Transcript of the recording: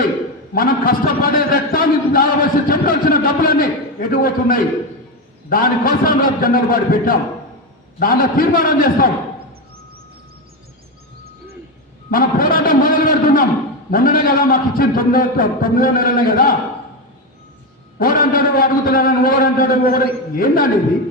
మనం కష్టపడే రక్తాన్ని దారపోసి చెమటొచ్చిన డబ్బులన్నీ ఎటు పోతున్నాయి? దానికోసం రేపు జనరల్ బాడీ పెట్టాం. దాంట్లో తీర్మానం చేస్తాం. మన పోరాటం మొదలు పెడుతున్నాం. మొన్ననే కదా మాకు ఇచ్చిన 9వ నెలనే కదా. ఓడంటాడు అడుగుతున్నాడని, ఓడంటాడు ఓడు ఏందండి ఇది?